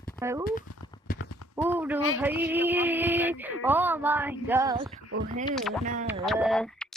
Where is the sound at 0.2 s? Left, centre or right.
Centre.